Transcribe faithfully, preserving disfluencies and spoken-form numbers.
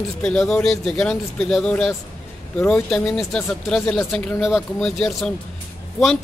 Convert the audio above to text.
Peleadores, de grandes peleadoras, pero hoy también estás atrás de la sangre nueva como es Gerson. ¿Cuánto?